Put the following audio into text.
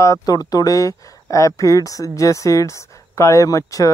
तुडतुडे, ॲफिड्स, जेसिड्स, काळे मच्छर.